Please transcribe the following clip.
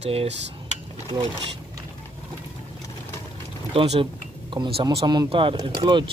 Este es el clutch. Entonces comenzamos a montar el clutch.